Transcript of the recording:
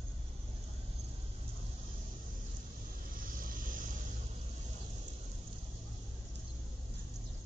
(no speech)